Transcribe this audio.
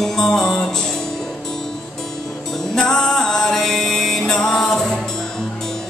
Much, but not enough.